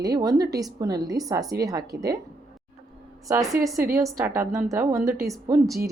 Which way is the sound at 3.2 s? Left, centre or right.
Centre.